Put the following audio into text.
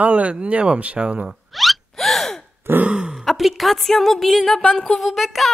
Ale nie mam siana. Aplikacja mobilna banku WBK.